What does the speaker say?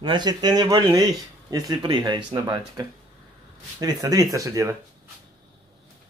Значить, ти не больний, якщо пригаєш на батька. Дивіться, дивіться, що ділає.